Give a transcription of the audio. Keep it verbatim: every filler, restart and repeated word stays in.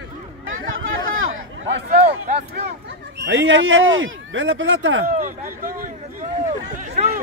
Marcel, that's you. Ahí, ahí, ahí. Ve la pelota.